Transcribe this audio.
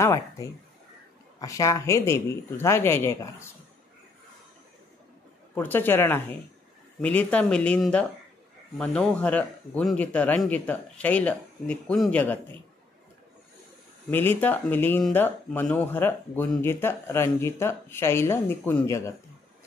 वाटते. अशा हे देवी, तुझा जय जयकार असो. पुढचं चरण आहे, मिलित मिलिंद मनोहर गुंजित रंजित शैल निकुंजगते. मिलित मिलिंद मनोहर गुंजित रंजित शैल निकुंजगते.